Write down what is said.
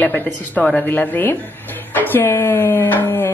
Βλέπετε εσείς τώρα δηλαδή. Και